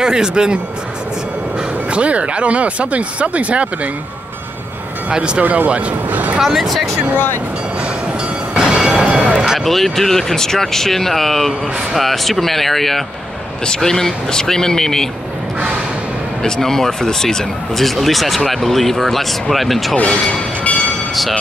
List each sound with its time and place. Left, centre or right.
0.0 s speech: centre
1.9 s speech: right
5.1 s speech: centre
5.4 s speech: right
6.4 s speech: centre
8.5 s a sound: centre
9.6 s speech: centre
16.4 s speech: centre
21.1 s speech: centre